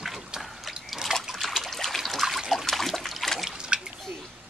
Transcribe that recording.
Sí.